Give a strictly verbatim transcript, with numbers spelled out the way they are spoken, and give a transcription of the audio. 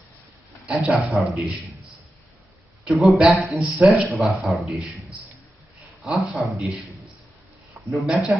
At our foundations, to go back in search of our foundations. Our foundations, no matter